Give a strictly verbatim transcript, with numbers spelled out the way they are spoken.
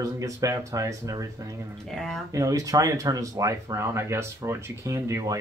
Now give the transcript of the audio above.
And gets baptized and everything. And Yeah. you know, he's trying to turn his life around, I guess, for what you can do while